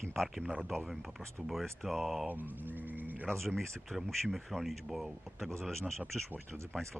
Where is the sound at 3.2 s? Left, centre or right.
Centre.